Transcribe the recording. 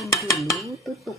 Dulu, tutup.